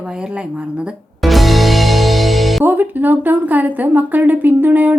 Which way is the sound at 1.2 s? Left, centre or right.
Centre.